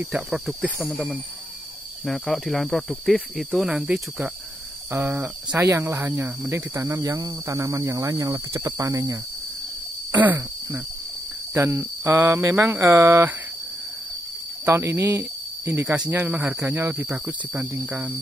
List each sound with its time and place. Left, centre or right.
0.1 s speech: centre
2.0 s cricket: centre
3.7 s speech: centre
4.9 s cricket: right
5.6 s cricket: right
7.0 s speech: right
10.1 s cricket: right
11.5 s cricket: right
14.6 s speech: right
16.3 s speech: centre
16.6 s cricket: right